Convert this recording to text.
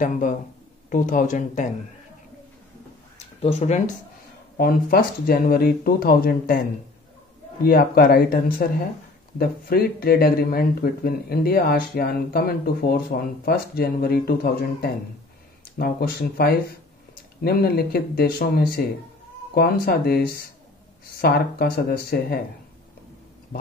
September 2010. तो students, on 1 January 2010 ये आपका राइट आंसर है। The free trade agreement between India ASEAN come into force on 1 January 2010. Now question 5, निम्नलिखित देशों में से कौन सा देश सार्क का सदस्य है?